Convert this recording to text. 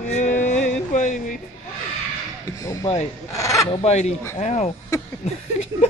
He's biting me. Don't bite. No bitey. Ow.